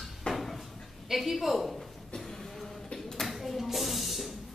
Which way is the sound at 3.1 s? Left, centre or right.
Centre.